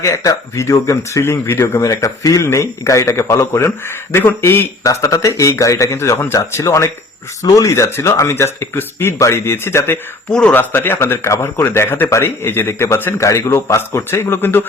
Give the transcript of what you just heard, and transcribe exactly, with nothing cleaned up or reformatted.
একটা video game, thrilling video গেমের একটা ফিল নেই। গাড়িটাকে ফলো করুন। দেখুন, এই রাস্তাটাতে এই গাড়িটা কিন্তু যখন যাচ্ছিল অনেক স্লোলি যাচ্ছিল। আমি জাস্ট একটু স্পিড বাড়িয়ে দিয়েছি যাতে পুরো রাস্তাটি আপনাদের কাভার করে দেখাতে পারি। এই যে দেখতে পাচ্ছেন গাড়িগুলো পাস করছে, এগুলো কিন্তু।